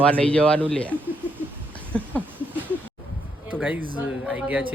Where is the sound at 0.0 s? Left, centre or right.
Centre.